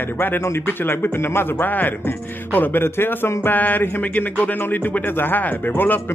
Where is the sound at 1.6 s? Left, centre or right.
Left.